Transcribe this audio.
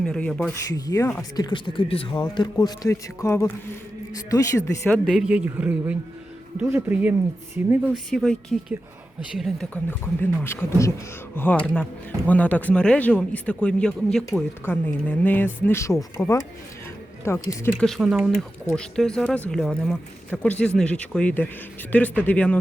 Я бачу, є. А скільки ж такий бюстгальтер коштує, цікаво? 169 гривень. Дуже приємні ціни в LC Waikiki. А ще глянь, така в них комбінашка дуже гарна. Вона так з мереживом і з такої м'якої тканини, не шовкова. Так, і скільки ж вона у них коштує, зараз глянемо. Також зі знижечкою йде. 490.